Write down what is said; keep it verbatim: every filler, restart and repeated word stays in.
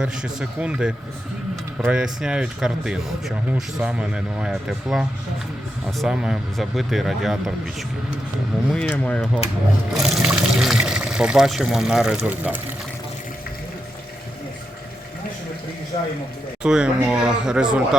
Перші секунди проясняють картину, чому ж саме немає тепла, а саме забитий радіатор пічки. Тому миємо його і побачимо на результат. Знаєш, ми приїжджаємо, блядь. Готуємо результат.